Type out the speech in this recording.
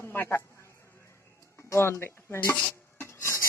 అన్నమాట. బాగుంది.